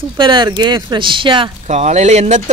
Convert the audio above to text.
சூப்பராக இருக்கு, ஃப்ரெஷ்ஷாக. காலையில் என்னத்தை.